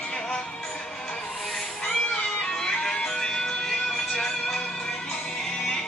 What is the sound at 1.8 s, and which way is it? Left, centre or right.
Music, left.